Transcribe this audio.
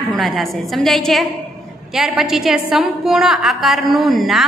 ખૂણા થશે. સમજાય છે? ત્યાર પછી છે સંપૂર્ણ આકારનું નામ.